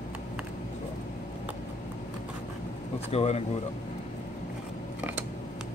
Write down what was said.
So let's go ahead and glue it up.